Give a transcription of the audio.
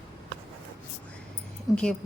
ఇంక.